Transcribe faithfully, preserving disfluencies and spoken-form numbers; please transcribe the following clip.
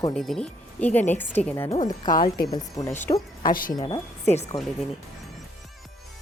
ಕೊಂಡಿದ್ದೀನಿ. ಈಗ ನೆಕ್ಸ್ಟಿಗೆ ನಾನು ಒಂದು ಕಾಲು ಟೇಬಲ್ ಸ್ಪೂನಷ್ಟು ಅರಿಶಿನ ಸೇರಿಸ್ಕೊಂಡಿದ್ದೀನಿ.